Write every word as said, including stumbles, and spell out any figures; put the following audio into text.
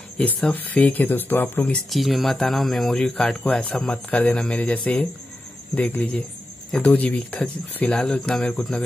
ये सब फेक है दोस्तों। आप लोग इस चीज़ में मत आना, मेमोरी कार्ड को ऐसा मत कर देना मेरे जैसे। ये देख लीजिए, ये दो जी बी था फिलहाल, उतना मेरे को उतना।